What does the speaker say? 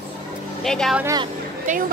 Legal, né? Tem um